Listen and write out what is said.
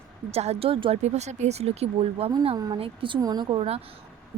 যার জোর জল পিপাসা পেয়েছিলো কি বলবো, আমি না মানে কিছু মনে করো না।